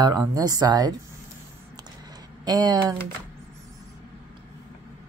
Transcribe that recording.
Out on this side. And